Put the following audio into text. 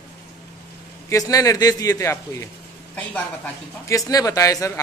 किसने निर्देश दिए थे आपको ये? कई बार बता चुका। किसने बताया सर?